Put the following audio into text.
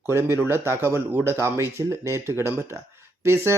கொழும்பில் உள்ள தகவல் ஊடக அமைச்சில் நேற்று இடம்பெற்ற விசேட